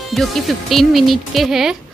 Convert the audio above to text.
जो कि 15 मिनट के हैं।